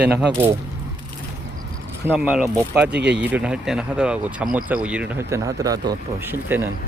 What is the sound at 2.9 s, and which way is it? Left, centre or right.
Speech, right.